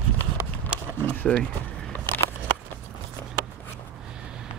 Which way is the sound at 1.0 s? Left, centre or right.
Left.